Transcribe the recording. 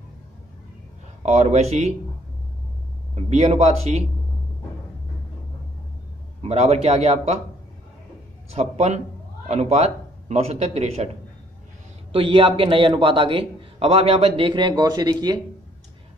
और वैसे ही बी अनुपात सी बराबर क्या आ गया आपका 56 अनुपात 9 7 63। तो ये आपके नए अनुपात आ गए। अब आप यहाँ पर देख रहे हैं, गौर से देखिए।